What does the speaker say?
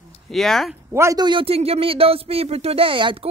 Yeah? Why do you think you meet those people today at